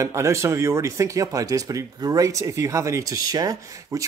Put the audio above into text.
I know some of you are already thinking up ideas, but it'd be great if you have any to share, which